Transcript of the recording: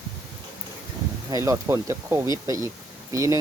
ให้รอดพ้นจากโควิดไปอีกปีหนึ่ง